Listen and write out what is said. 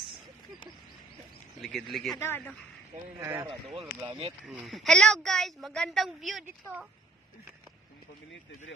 Ligid-ligid. Ado, ado. Hello guys, magandang view dito.